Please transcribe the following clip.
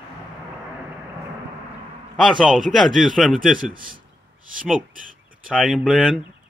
Hot sauce, we got Jesus Family Dishes. Smoked Italian blend.